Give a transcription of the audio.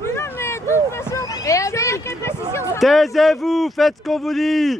Taisez-vous, faites ce qu'on vous dit.